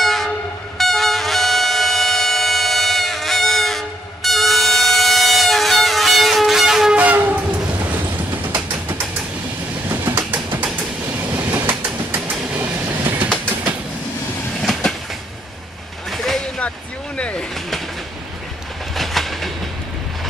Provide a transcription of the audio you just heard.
Andrei în acțiune!